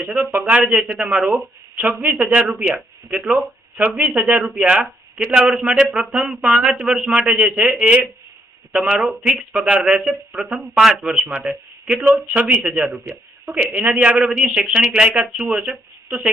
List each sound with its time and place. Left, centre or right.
0.0 s speech: centre
4.5 s speech: centre